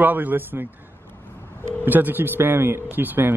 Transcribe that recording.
Probably listening. You just have to keep spamming it. Keep spamming.